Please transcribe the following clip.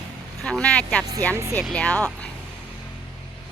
ข้างหน้าจับเสียมเสร็จแล้ว